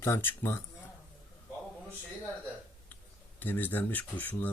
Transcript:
Çıkma Baba bunun şeyi nerede? Temizlenmiş kurşunlar.